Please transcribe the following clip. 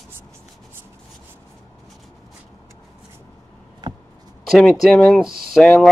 Timmy Timmons, Sandlot.